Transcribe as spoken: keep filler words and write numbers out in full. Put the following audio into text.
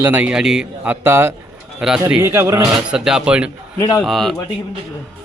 नाही आणि आता रात्री अ, सध्या आपण अ,